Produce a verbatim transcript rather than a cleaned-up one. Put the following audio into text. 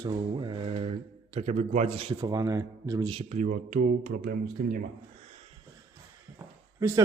Są e, tak jakby gładzi szlifowane, że będzie się piliło. Tu problemu z tym nie ma. Więc.